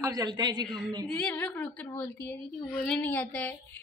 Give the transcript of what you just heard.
अब चलते हैं जी घूमने। दीदी रुक रुक कर बोलती है, दीदी को बोलने नहीं आता है।